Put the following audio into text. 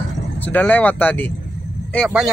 Sudah lewat tadi. Banyak.